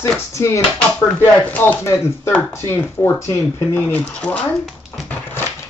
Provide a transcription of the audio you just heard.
16 Upper Deck Ultimate and 13-14 Panini Prime.